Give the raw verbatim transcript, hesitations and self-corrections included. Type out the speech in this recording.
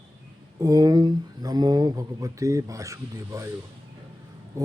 ওং নমো ভগবতে বাসুদেবায়।